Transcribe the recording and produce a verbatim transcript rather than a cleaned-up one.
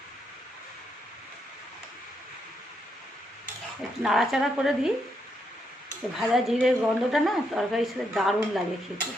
একটু নাড়াচাড়া করে দিই। ভাজা জিরের গন্ধটা না তরকারির সাথে দারুণ লাগে খেতে।